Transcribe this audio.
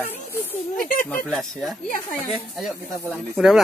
15 ya. Iya, sayang. Oke, ayo kita pulang. Udah pulang.